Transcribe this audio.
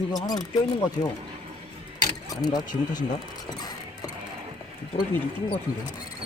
이거 하나 껴있는 것 같아요. 아닌가? 기분 탓인가? 부러진 게 좀 낀 것 같은데.